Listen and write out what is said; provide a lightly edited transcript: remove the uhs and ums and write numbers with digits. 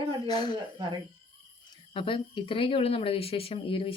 പറയും. അപ്പം ഇത്രയൊക്കെ ഉള്ളൂ നമ്മുടെ വിശേഷം. ഈ ഒരു.